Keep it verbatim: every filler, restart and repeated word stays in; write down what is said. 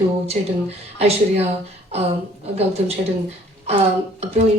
Satan, Aishwarya, ஆஹ் Gautham Satan, ஆஹ் அப்புறம்.